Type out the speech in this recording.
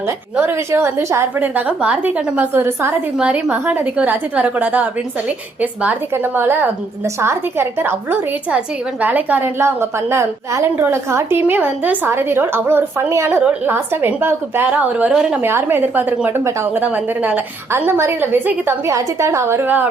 இன்னொரு விஷயம் வந்து ஷேர் பண்ணியிருந்தாங்க, பாரதி கண்ணம்மாக்கு ஒரு சாரதி மாதிரி மகாநதிக்கு ஒரு அஜித் வரக்கூடாதா அப்படின்னு சொல்லி. எஸ், பாரதி கண்ணம்மால இந்த சாரதி கேரக்டர் அவ்வளோ ரீச் ஆச்சு. ஈவன் வேலைக்காரன்ல அவங்க பண்ண வேலன் ரோலை காட்டியுமே வந்து சாரதி ரோல் அவ்வளோ ஒரு ஃபன்னியான ரோல். லாஸ்டா வெண்பாவுக்கு பேரா அவர் வருவாரு நம்ம யாருமே எதிர்பார்த்திருக்க மாட்டோம். பட் அவங்க தான் வந்திருந்தாங்க. அந்த மாதிரி இதுல விஜய்க்கு தம்பி அஜித்தா நான் வருவேன்.